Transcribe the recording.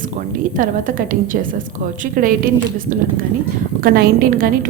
చేసుకోండి, తర్వాత కటింగ్ చేసేసుకోవచ్చు. ఇక్కడ 18 చూపిస్తున్నాను కానీ ఒక 19 కానీ.